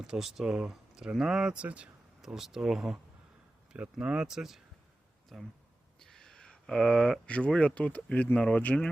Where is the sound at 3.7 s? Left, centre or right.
Centre.